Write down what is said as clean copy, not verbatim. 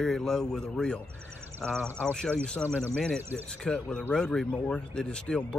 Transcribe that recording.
Very low with a reel. I'll show you some in a minute that's cut with a rotary mower that is still